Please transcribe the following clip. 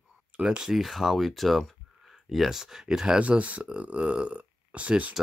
Let's see how it, yes, it has a system.